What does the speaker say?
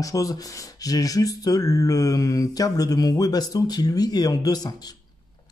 Chose. J'ai juste le câble de mon Webasto qui lui est en 2.5.